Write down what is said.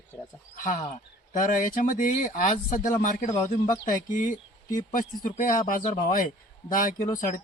शेतकऱ्याचा. हा, तर याच्यामध्ये आज सध्याला मार्केट भाव तुम्ही बघताय की ती 35 रुपये हा बाजार भाव आहे. 10 किलो.